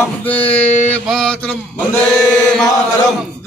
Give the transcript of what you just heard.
Vande Mataram. Vande Mataram.